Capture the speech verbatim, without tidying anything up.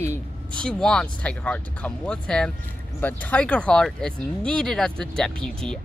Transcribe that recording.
She wants Tigerheart to come with him, but Tigerheart is needed as the deputy.